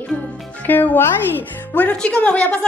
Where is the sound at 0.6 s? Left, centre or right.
Left.